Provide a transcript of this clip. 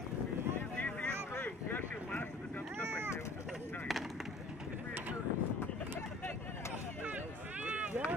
He's great. He actually laughs at the dumb stuff I say, which is nice. It's reassuring. Yeah.